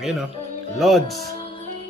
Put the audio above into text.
Ayun o. Lods.